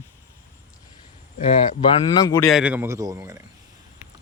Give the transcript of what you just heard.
വണ്ണം കൂടിയായിട്ട് നമുക്ക് തോന്നും ഇങ്ങനെ.